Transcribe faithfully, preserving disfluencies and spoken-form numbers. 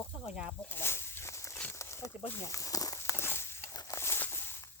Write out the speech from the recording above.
กทั้งเอาหญ้าปกนั่นแหละ ก็สิบ่เหี่ย